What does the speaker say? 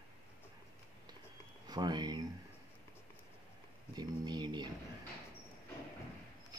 Find the median.